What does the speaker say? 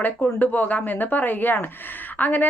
കൊണ്ടുപോകാമെന്ന് പറയുകയാണ്. അങ്ങനെ.